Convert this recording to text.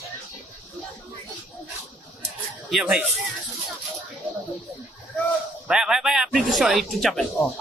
ইয়া ভাই, ভাইয়া ভাই ভাই, আপনি একটু চাপেন। ও।